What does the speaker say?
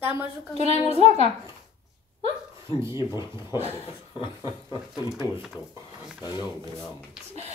Dar mă juc. Tu n-ai murs vaca? E bun, poate. Nu știu, dar nu, că am.